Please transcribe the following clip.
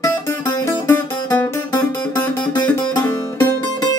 (no speech)